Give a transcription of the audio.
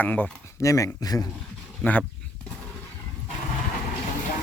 งบ่ยายแหม่ง นะครับ